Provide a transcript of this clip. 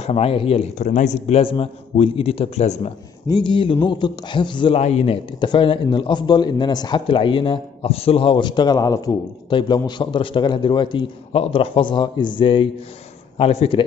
معايا هي ال heparinized plasma وال EDTA plasma. نيجي لنقطة حفظ العينات. اتفقنا ان الأفضل ان أنا سحبت العينة افصلها واشتغل على طول. طيب لو مش هقدر اشتغلها دلوقتي أقدر احفظها إزاي؟ على فكرة.